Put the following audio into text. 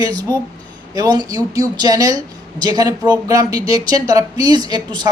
Facebook এবং YouTube channel যেখানে প্রোগ্রামটি দেখছেন তারা প্লিজ একটু।